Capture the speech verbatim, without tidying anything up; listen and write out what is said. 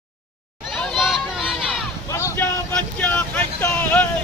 बच्चा बच्चा कहता है।